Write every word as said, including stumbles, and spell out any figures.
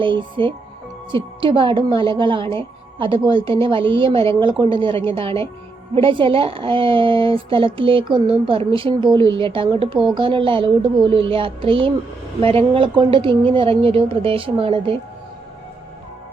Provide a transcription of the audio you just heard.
Place. ചുറ്റുപാടും മലകളാണ്. അതുപോലെ തന്നെ വലിയ മരങ്ങൾ കൊണ്ട് നിറഞ്ഞതാണ്. ഇവിടെ ചില സ്ഥലത്തിലേക്കൊന്നും പെർമിഷൻ പോലും ഇല്ല കേട്ടോ. അങ്ങോട്ട് പോകാനുള്ള അലൗഡ് പോലും ഇല്ല. അത്രയും മരങ്ങൾ കൊണ്ട് തിങ്ങി നിറഞ്ഞൊരു പ്രദേശമാണിത്.